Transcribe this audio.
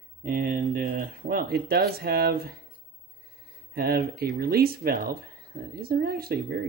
And, well, it does have a release valve that isn't actually very